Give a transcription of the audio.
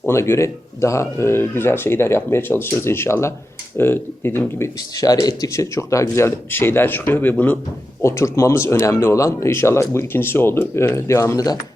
Ona göre daha güzel şeyler yapmaya çalışırız inşallah. Dediğim gibi istişare ettikçe çok daha güzel şeyler çıkıyor ve bunu oturtmamız önemli olan. İnşallah bu ikincisi oldu. Devamını da.